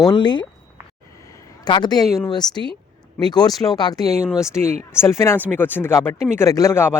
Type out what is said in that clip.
Only Kakatiya university మీ కోర్సులో Kakatiya university self finance మీకు వచ్చింది కాబట్టి మీకు రెగ్యులర్ కావాలి.